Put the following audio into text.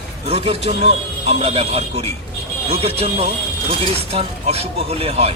রোগের জন্য আমরা ব্যবহার করি। রোগের জন্য রোগের স্থান অশুভ হলে হয়।